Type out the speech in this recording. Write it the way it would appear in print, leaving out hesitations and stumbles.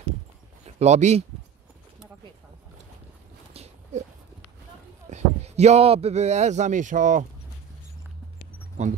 Labi? Meg a két Elzám. Ja, Elzám és a...